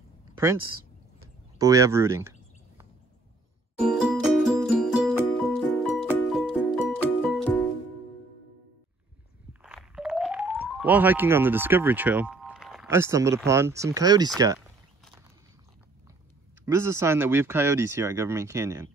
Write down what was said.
Prints, but we have rooting. While hiking on the Discovery Trail, I stumbled upon some coyote scat. This is a sign that we have coyotes here at Government Canyon.